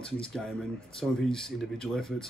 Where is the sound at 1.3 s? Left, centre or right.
Centre.